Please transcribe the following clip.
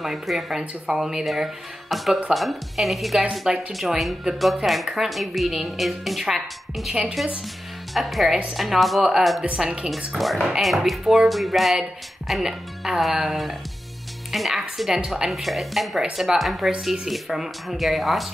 My Priya friends who follow me there, a book club. And if you guys would like to join, the book that I'm currently reading is Enchantress of Paris, a novel of the Sun King's Court. And before we read an Accidental Empress about Empress Sisi from Hungary, Austria.